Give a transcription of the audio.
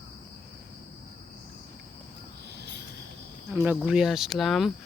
আমরা ঘুরে আসলাম।